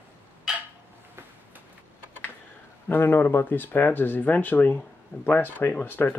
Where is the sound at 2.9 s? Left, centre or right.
Left.